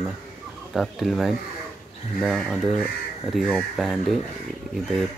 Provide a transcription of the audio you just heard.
Turtle wine, എന്താ അത് Rio plant, ഇത്.